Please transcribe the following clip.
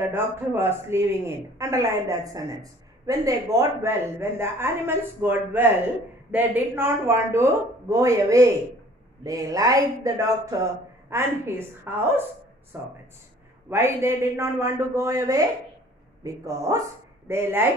The doctor was leaving it. Underline that sentence. When they got well, when the animals got well, they did not want to go away. They liked the doctor and his house so much. Why they did not want to go away? Because they liked.